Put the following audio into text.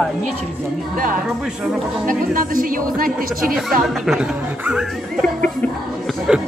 Не через зал. Да. Как обычно, она потом Так вот надо же ее узнать, ты ж через зал не пойдешь.